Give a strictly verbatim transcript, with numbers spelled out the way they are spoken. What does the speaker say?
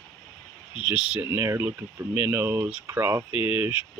He's just sitting there looking for minnows, crawfish,